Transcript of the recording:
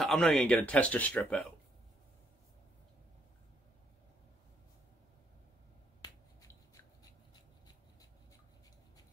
I'm not even gonna get a tester strip out.